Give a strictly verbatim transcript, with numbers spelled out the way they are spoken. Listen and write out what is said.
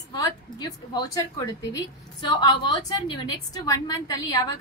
Worth gift voucher ಕೊಡುತ್ತೀವಿ. So ಆ voucher ನೀವು next one month ಅಲ್ಲಿ ಯಾವಾಗ.